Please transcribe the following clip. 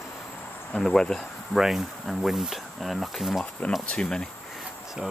And the weather, rain and wind knocking them off, but not too many. So.